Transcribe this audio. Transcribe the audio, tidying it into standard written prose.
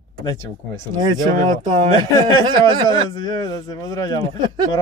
Nećemo, kume, sad da se ljubimo. Nećemo o tome. Nećemo sad da se ljubimo, da se pozdravljamo.